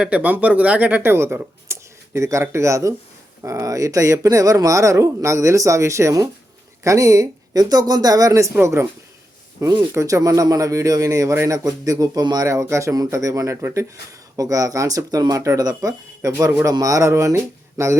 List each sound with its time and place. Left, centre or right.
0.0 s speech: centre; by 8.5 s right
8.6 s speech: right
9.9 s speech: right
12.5 s speech: right
16.5 s speech: right